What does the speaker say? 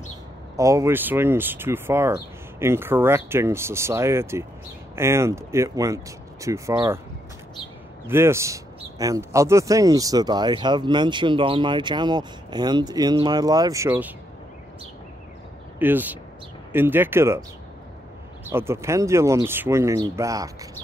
always swings too far in correcting society, and it went too far. This and other things that I have mentioned on my channel and in my live shows is indicative of the pendulum swinging back.